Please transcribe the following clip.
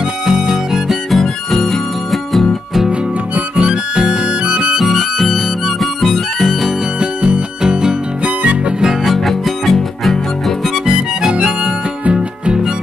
(no speech)